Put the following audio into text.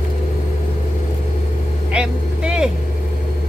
Empty.